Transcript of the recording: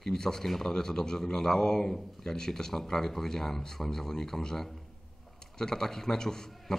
Kibicowskiej naprawdę to dobrze wyglądało. Ja dzisiaj też na odprawie powiedziałem swoim zawodnikom, że dla takich meczów na